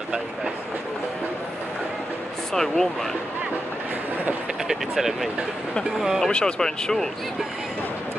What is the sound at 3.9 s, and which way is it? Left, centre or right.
Train, right.